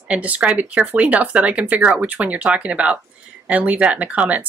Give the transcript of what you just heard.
And describe it carefully enough that I can figure out which one you're talking about, and leave that in the comments.